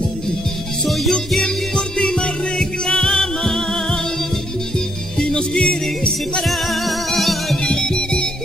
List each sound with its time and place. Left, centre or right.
0.8 s music: centre
2.0 s music: left
5.2 s music: left
6.4 s music: centre
7.6 s music: left